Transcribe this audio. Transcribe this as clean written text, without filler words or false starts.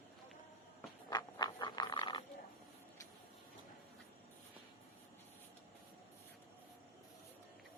(no speech)